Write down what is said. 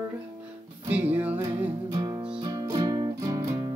Feelings.